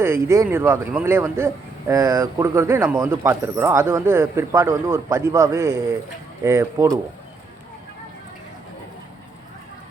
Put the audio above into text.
இதே நிர்வாகம் இவங்களே வந்து கொடுக்குறதையும் நம்ம வந்து பார்த்துருக்குறோம். அது வந்து பிற்பாடு வந்து ஒரு பதிவாகவே போடுவோம்.